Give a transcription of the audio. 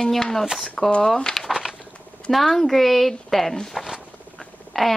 Yung notes ko ng grade 10. Ayan.